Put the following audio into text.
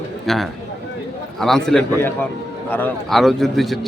হ্যাঁ, আর আনছিলেন কয়টা? এখন আরো। আরও যদি।